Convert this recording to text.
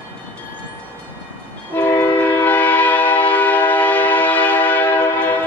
(no speech)